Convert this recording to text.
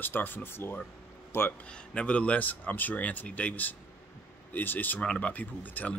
Start from the floor. But nevertheless, I'm sure Anthony Davis is surrounded by people who can tell him.